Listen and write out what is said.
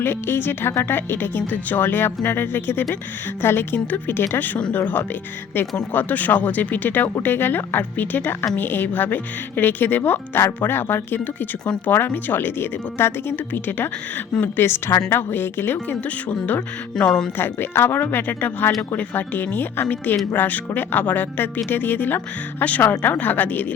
এই যে ঢাকাটা, এটা কিন্তু জলে আপনারা রেখে দেবেন, তাহলে কিন্তু পিঠেটা সুন্দর হবে। দেখুন কত সহজে পিঠেটা উঠে গেল। আর পিঠেটা আমি এইভাবে রেখে দেব, তারপরে আবার কিন্তু কিছুক্ষণ পর আমি জলে দিয়ে দেবো, তাতে কিন্তু পিঠেটা বেশ ঠান্ডা হয়ে গেলেও কিন্তু সুন্দর নরম থাকবে। আবারও ব্যাটারটা ভালো করে ফাটিয়ে নিয়ে আমি তেল ব্রাশ করে আবারও একটা পিঠে দিয়ে দিলাম আর সরাটাও ঢাকা দিয়ে দিলাম।